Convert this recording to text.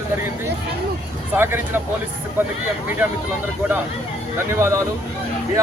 జరిగింది. సహకరించిన పోలీసు సిబ్బందికి అండ్ మీడియా మిత్రులందరికీ కూడా ధన్యవాదాలు.